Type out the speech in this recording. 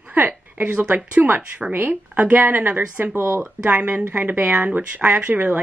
But it just looked like too much for me. Again, another simple diamond kind of band, which I actually really like.